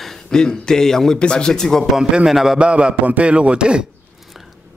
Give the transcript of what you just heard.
Te yango epesi biso. Bakiti kopompe, me na babara bapompe eloko te.